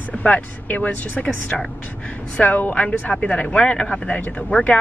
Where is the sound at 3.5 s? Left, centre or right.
Left.